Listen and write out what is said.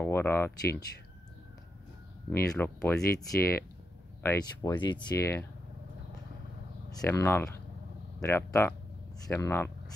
Ora 5. Mijloc poziție, aici poziție, semnal dreapta, semnal.